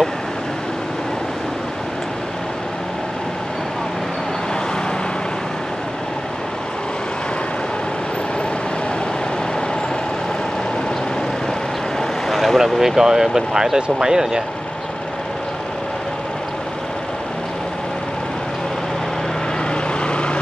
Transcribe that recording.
Để một lần quý vị coi bên phải tới số mấy rồi nha.